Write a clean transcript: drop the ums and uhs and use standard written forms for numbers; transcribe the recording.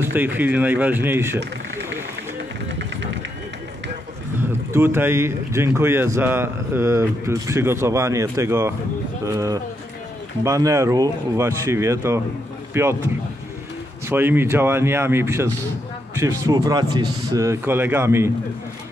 W tej chwili najważniejsze. Tutaj dziękuję za przygotowanie tego baneru. Właściwie to Piotr swoimi działaniami przy współpracy z kolegami.